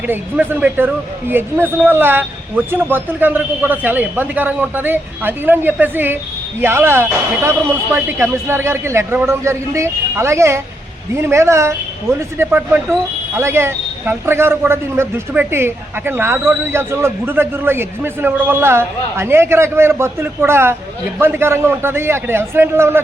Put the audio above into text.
ఇక్కడ ఎగ్జిబిషన్ పెట్టారు. ఈ ఎగ్జిబిషన్ వల్ల వచ్చిన భక్తులకి అందరికీ కూడా చాలా ఇబ్బందికరంగా ఉంటుంది. అందుకని చెప్పేసి ఇవాళ పిఠాపురం మున్సిపాలిటీ కమిషనర్ గారికి లెటర్ ఇవ్వడం జరిగింది. అలాగే దీని మీద పోలీసు డిపార్ట్మెంటు అలాగే కలెక్టర్ గారు కూడా దీని మీద దృష్టి పెట్టి అక్కడ 4 రోడ్ల జంక్షన్లో గుడి దగ్గరలో ఎగ్జిబిషన్ ఇవ్వడం వల్ల అనేక రకమైన భక్తులకు కూడా ఇబ్బందికరంగా ఉంటుంది. అక్కడ యాక్సిడెంట్లు ఉన్న.